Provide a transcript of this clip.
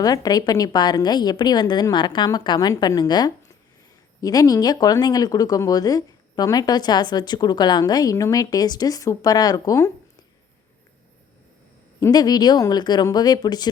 Try பண்ணி பாருங்கள். எப்படி வந்ததுன்னு மறக்காமல் கமெண்ட் பண்ணுங்கள். இதை நீங்கள் குழந்தைங்களுக்கு கொடுக்கும்போது டொமேட்டோ சாஸ் வச்சு கொடுக்கலாங்க. இன்னுமே டேஸ்ட்டு சூப்பராக இருக்கும். இந்த வீடியோ உங்களுக்கு ரொம்பவே பிடிச்சிருக்கும்.